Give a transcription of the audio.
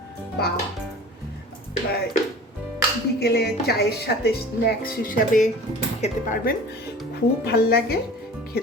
বা বিকেলে চায়ের সাথে স্ন্যাক্স হিসাবে খেতে পারবেন। খুব ভাল লাগে।